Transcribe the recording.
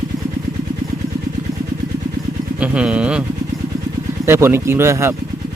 อือหือ ได้ผลจริงๆด้วยครับ